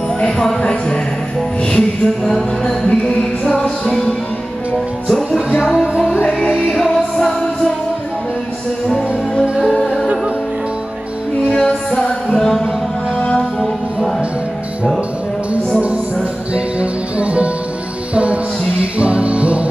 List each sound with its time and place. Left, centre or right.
0.4 s music: centre
5.8 s music: centre
11.5 s music: left
12.4 s music: centre
13.2 s music: left
16.5 s music: right